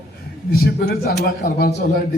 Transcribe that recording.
निश्चितपणे चांगला कारभार चालू आहे.